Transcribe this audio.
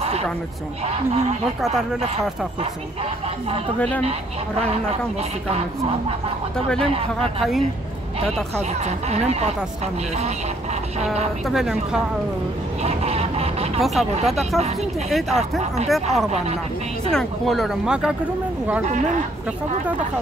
Ոստիկանություն, որ կատարվել է խարդախություն։ Տվել եմ ռայոնական ոստիկանություն, տվել եմ քաղաքային դատախազություն, ունեմ պատասխաններ։ Տվել եմ գլխավոր դատախազություն, թե այդ արդեն այնտեղ Աղվանն է։ Սրանք բոլորը մակագրում են, ուղարկում են գլխավոր դատախազություն։